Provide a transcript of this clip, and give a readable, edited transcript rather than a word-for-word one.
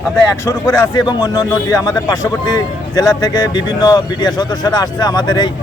আমরা 100-র উপরে আছি এবং অন্য অন্য আমাদের পার্শ্ববর্তী জেলা থেকে বিভিন্ন বিডিআর সদস্যরা আসছে আমাদের এই।